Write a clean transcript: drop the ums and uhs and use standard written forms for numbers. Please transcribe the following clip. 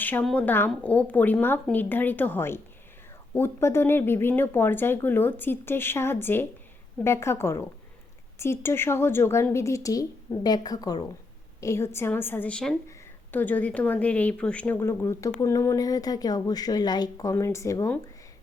ভারসাম্য দাম ও পরিমাপ নির্ধারিত হয়? উৎপাদনের বিভিন্ন পর্যায়গুলো চিত্রের সাহায্যে ব্যাখ্যা করো। চিত্রসহ যোগান বিধিটি ব্যাখ্যা করো। এই হচ্ছে আমার সাজেশান। তো যদি তোমাদের এই প্রশ্নগুলো গুরুত্বপূর্ণ মনে হয়ে থাকে, অবশ্যই লাইক, কমেন্টস এবং